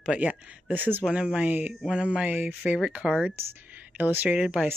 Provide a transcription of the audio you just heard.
But yeah, this is one of my favorite cards, illustrated by